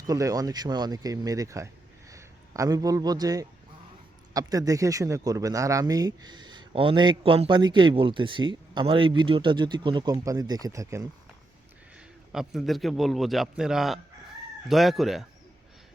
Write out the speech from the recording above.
করলে অনেক সময় অনেকেই মেরে খায়। আমি বলবো যে আপনি দেখে শুনে করবেন। আর আমি অনেক কোম্পানিকেই বলতেছি, আমার এই ভিডিওটা যদি কোনো কোম্পানি দেখে থাকেন, আপনাদেরকে বলবো যে আপনারা দয়া করে।